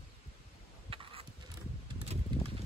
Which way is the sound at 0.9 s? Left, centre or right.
Centre.